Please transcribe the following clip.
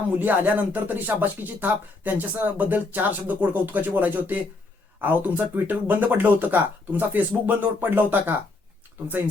मुली आल्यानंतर तरी शाबासकीची थाप, त्यांच्याबद्दल चार शब्द कोड कौतुकाचे बोलायचे होते. अहो, तुमचा ट्विटर बंद पडलं होतं का? तुमचा फेसबुक बंद पडला होता का? तुमचा?